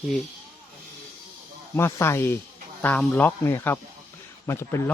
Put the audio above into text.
ที่มาใส่ตามล็อกเนี่ยครับ มันจะเป็น